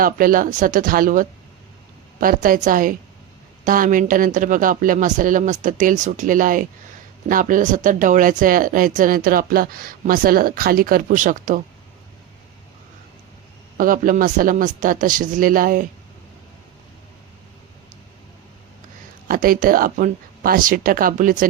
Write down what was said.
आपल्याला सतत हलवत परतायचं आहे. 10 मिनिटानंतर बघा आपल्या मसाल्याला मस्त तेल सुटलेलं आहे. पण आपल्याला सतत ढवळायचं राहायचं, नाही तर आपला मसाला खाली करपू शकतो. बघा आपला मसाला मस्त आता शिजलेला आहे. आता इथं आपण 5 शिट्ट्या काबुली.